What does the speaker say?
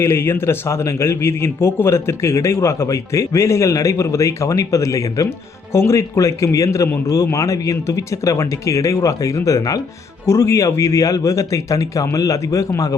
வேலை இயந்திர சாதனங்கள் வீதியின் போக்குவரத்திற்கு இடையூறாக வைத்து வேலைகள் நடைபெறுவதை கவனிப்பதில்லை என்றும், கொங்கிரீட் குலைக்கும் இயந்திரம் ஒன்று மாணவியின் துவிச்சக்கர வண்டிக்கு இடையூறாக இருந்ததனால் குறுகிய வீதியால் வேகத்தை தணிக்காமல் அதிவேகமாக